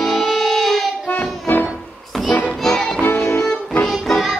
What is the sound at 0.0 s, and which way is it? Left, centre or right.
Music, centre.